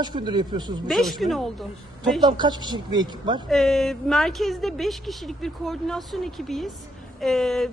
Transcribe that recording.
Kaç gündür yapıyorsunuz bu çalışmayı? 5 gün oldu. Toplam kaç kişilik bir ekip var? Merkezde 5 kişilik bir koordinasyon ekibiyiz.